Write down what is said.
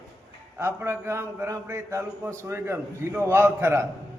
આપણા ગામ ગરામડી, તાલુકો સોયગામ, જિલ્લો વાવ-થરાદ.